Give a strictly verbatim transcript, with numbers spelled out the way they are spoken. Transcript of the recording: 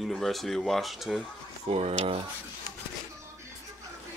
University of Washington for uh,